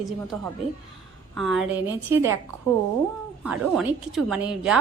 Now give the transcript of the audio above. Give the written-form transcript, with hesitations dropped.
KG মতো হবে। আর এনেছি দেখো আরও অনেক কিছু, মানে যা।